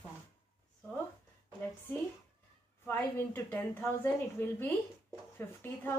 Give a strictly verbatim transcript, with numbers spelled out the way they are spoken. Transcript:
Form. So let's see, five into ten thousand, it will be fifty thousand.